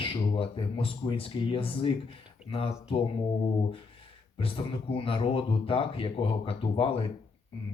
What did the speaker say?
Москвинський язик на тому представнику народу, так, якого катували.